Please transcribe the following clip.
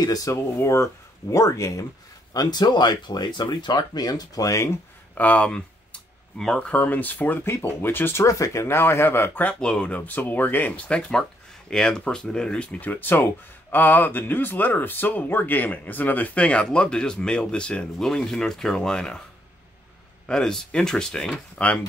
A Civil War war game until I played. Somebody talked me into playing Mark Herman's For the People, which is terrific. And now I have a crapload of Civil War games. Thanks, Mark, and the person that introduced me to it. So, the newsletter of Civil War Gaming is another thing. I'd love to just mail this in. Wilmington, North Carolina. That is interesting. I'm